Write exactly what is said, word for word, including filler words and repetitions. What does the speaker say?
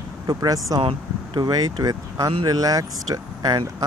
To press on, to wait with unrelaxed and.